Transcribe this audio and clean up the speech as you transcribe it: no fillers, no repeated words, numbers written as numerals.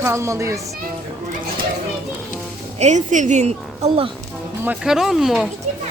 Almalıyız. En sevdiğin Allah makaron mu?